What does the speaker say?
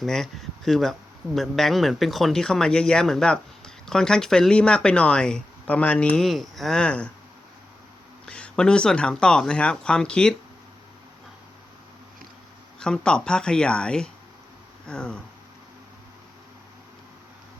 ไหมคือแบบเหมือนแบงค์เหมือนเป็นคนที่เข้ามาเยอะแยะเหมือนแบบค่อนข้าง friendly มากไปหน่อย ประมาณนี้ มาดูส่วนถามตอบนะครับ ความคิด คำตอบภาคขยาย อ้าว